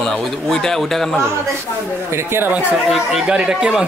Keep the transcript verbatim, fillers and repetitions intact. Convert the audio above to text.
না, ওই ওইটা ওইটা কান্না করবো। এটা কে ভাঙছে? এই গাড়িটা কে ভাঙছে?